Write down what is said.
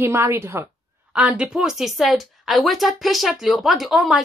He married her. And the post, he said, "I waited patiently upon the Almighty.